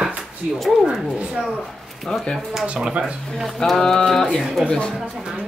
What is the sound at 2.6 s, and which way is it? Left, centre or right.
Speech, right.